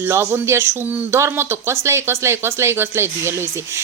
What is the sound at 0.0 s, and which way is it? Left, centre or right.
Speech, right.